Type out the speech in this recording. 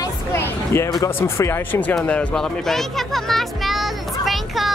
Ice cream. Yeah, we've got some free ice creams going on there as well, haven't we, babe? Yeah, you can put marshmallows and sprinkles.